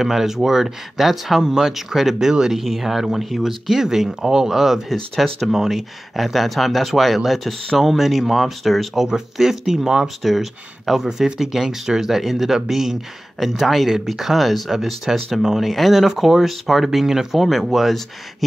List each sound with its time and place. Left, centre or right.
0.0 s speech: centre
5.1 s speech: centre
9.0 s speech: centre
17.4 s speech: centre